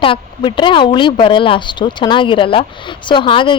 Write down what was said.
ಹಾಕ್ಬಿಟ್ರೆ ಆ ಹುಳಿ ಬರಲ್ಲ, ಅಷ್ಟು ಚೆನ್ನಾಗಿರಲ್ಲ. ಸೊ ಹಾಗಾಗಿ.